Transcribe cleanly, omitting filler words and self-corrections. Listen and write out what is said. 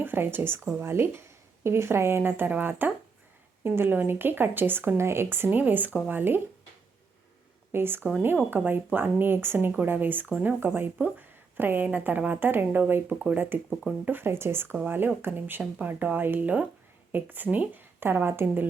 Fry చేసుకోవాలి. ఇవి fry అయిన తర్వాత ఇందులోనికి కట్ చేసుకున్న ఎగ్స్ని వేసుకోవాలి. వేసుకొని ఒకవైపు అన్ని ఎగ్స్ని కూడా వేసుకొని ఒకవైపు ఫ్రై అయిన తర్వాత రెండో వైపు కూడా తిప్పుకుంటూ ఫ్రై చేసుకోవాలి. ఒక్క నిమిషం పాటు ఆయిల్లో ఎగ్స్ని. తర్వాత ఇందులో.